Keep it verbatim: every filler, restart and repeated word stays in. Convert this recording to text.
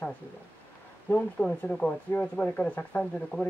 話である。よん気筒の出力は地上はち馬力からひゃくさんじゅうろく馬力。